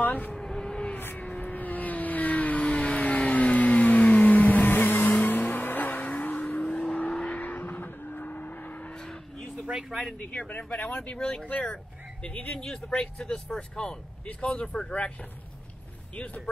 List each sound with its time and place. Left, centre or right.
0.0 s a sound: left
0.4 s vehicle: centre
1.4 s vehicle: left
9.7 s a sound: centre
10.8 s speech: centre
11.4 s speech: left